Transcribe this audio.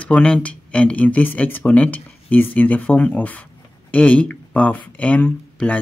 Exponent, and in this exponent is in the form of a power of m plus.